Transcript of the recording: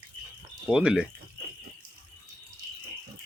പോകുന്നില്ലേ?